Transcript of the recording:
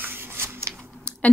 And